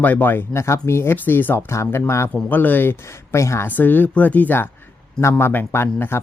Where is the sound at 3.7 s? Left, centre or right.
Left.